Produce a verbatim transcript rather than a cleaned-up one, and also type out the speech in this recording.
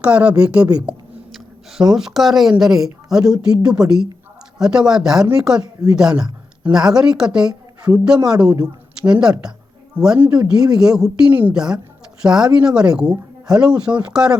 ಸಂಸ್ಕಾರ ಬೇಕೇ ಬೇಕು. ಸಂಸ್ಕಾರ ಎಂದರೆ ಅದು ತಿದ್ದುಪಡಿ ಅಥವಾ ಧಾರ್ಮಿಕ ವಿಧಾನ, ನಾಗರಿಕತೆ ಶುದ್ಧ ಮಾಡುವುದು ಎಂದರ್ಥ. ಒಂದು ಜೀವಿಗೆ ಹುಟ್ಟಿನಿಂದ ಸಾವಿನವರೆಗೂ ಹಲವು ಸಂಸ್ಕಾರ.